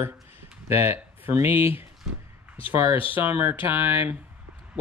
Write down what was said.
That for me, as far as summertime,